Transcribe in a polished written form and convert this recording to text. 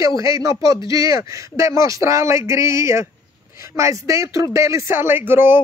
O rei não podia demonstrar alegria, mas dentro dele se alegrou.